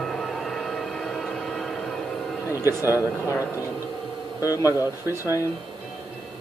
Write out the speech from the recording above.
And he gets out of the car at the end. Oh my god, freeze frame.